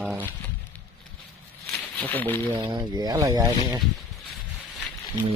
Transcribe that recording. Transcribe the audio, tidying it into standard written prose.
Nó cũng bị ghẻ lai gai nữa nha.